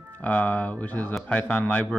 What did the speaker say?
which is a Python library.